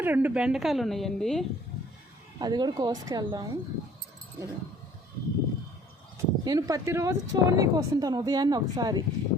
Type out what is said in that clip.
రెండు బెండకాయలు ఉన్నాయండి, అది కూడా కోసుకెళ్దాము. నేను ప్రతిరోజు చూడనీకి వస్తుంటాను ఉదయాన్నే ఒకసారి.